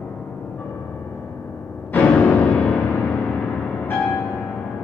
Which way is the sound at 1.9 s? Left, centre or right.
Left.